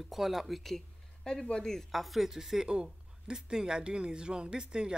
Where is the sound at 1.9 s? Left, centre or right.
Centre.